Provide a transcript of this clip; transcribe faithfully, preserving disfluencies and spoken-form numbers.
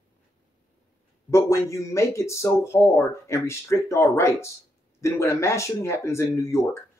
But when you make it so hard and restrict our rights, then when a mass shooting happens in New York,